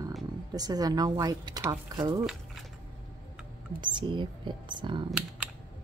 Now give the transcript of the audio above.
This is a no wipe top coat. Let's see if it's